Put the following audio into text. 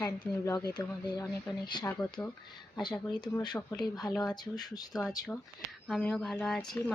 সায়ন্তনী ব্লগে তোমাদের অনেক অনেক স্বাগত। আশা করি তোমরা সকলেই ভালো আছো, সুস্থ আছো। আমিও ভালো আছি।